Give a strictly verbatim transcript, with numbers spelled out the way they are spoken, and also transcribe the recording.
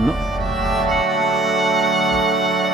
No.